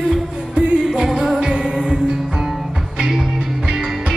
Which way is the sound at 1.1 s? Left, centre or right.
Centre.